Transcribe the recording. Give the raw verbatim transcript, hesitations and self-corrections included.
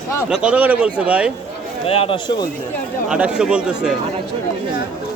না, কত করে বলছে ভাই? ভাই আঠাশশো বলছে। আঠাশশো বলতেছে।